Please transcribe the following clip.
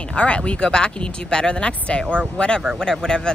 All right, well, you go back and you do better the next day or whatever